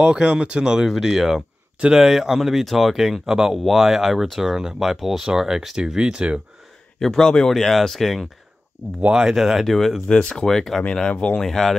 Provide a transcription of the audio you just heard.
Welcome to another video. Today, I'm going to be talking about why I returned my Pulsar X2 V2. You're probably already asking, why did I do it this quick? I mean, I've only had